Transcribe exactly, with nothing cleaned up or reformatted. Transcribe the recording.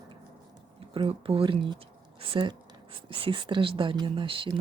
І поверніть все, всі страждання наші.